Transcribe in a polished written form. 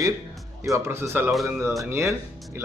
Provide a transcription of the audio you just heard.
Y va a procesar la orden de Daniel.